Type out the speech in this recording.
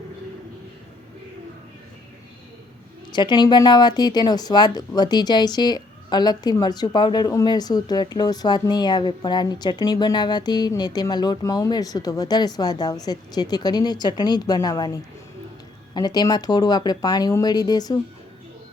ચટણી બનાવવાથી તેનો સ્વાદ વધી જાય છે. અલગથી મરચું પાવડર ઉમેરશું તો એટલો સ્વાદ નહીં આવે, પણ આની ચટણી બનાવવાથી ને તેમાં લોટમાં ઉમેરશું તો વધારે સ્વાદ આવશે, જેથી કરીને ચટણી જ બનાવવાની. અને તેમાં થોડું આપણે પાણી ઉમેરી દઈશું.